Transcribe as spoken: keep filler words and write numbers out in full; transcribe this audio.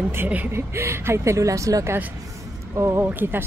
Hay células locas o quizás.